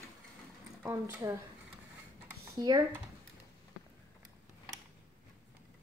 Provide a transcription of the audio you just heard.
onto here.